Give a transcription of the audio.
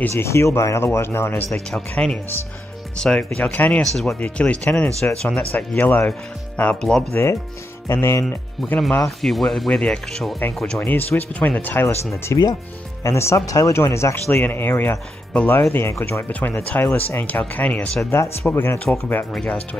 Is your heel bone, otherwise known as the calcaneus. So the calcaneus is what the Achilles tendon inserts on. That's that yellow blob there. And then we're going to mark for you where the actual ankle joint is. So it's between the talus and the tibia. And the subtalar joint is actually an area below the ankle joint between the talus and calcaneus. So that's what we're going to talk about in regards to